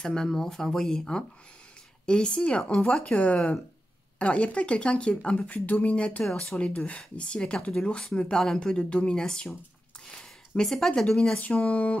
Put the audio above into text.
Sa maman, enfin, vous voyez, hein. Et ici, on voit que... Alors, il y a peut-être quelqu'un qui est un peu plus dominateur sur les deux. Ici, la carte de l'ours me parle un peu de domination. Mais c'est pas de la domination.